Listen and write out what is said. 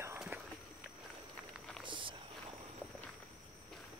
So.